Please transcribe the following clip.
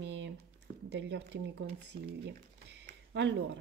Degli ottimi consigli. Allora,